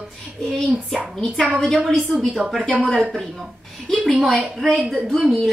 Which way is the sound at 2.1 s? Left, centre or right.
Centre.